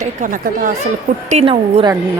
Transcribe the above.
కనకదాసులు పుట్టిన ఊరన్న.